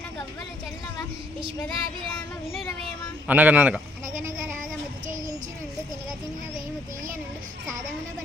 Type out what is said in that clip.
గవ్వలు చల్లవ విశ్వదాభిరామ వినురవేమ. అనగననగా. అనగనగ రాగమతి చేయించి నుండు తినగ తినగ వేము తీయనుండు సాధమున.